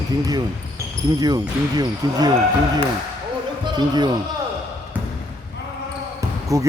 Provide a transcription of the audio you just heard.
김기훈, 김기훈, 김기훈, 김기훈, 김기훈, 김기훈. 구규.